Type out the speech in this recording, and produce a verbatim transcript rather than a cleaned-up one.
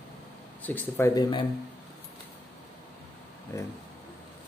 sixty-five millimeter. Ayan.